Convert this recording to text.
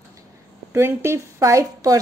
25%